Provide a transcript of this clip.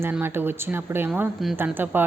అనమాట. వచ్చినప్పుడు ఏమో తనతో పాటు.